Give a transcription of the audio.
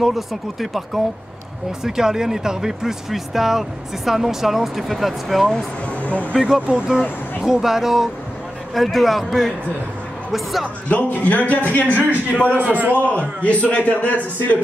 De son côté, par contre, on sait qu'Alien est arrivé plus freestyle, c'est sa nonchalance qui a fait la différence. Donc big up aux deux, gros battle, L2RB. What's up? Donc, il y a un quatrième juge qui n'est pas là ce soir. Il est sur Internet, c'est le